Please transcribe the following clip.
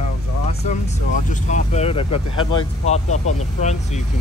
Sounds awesome. So I'll just hop out. I've got the headlights popped up on the front so you can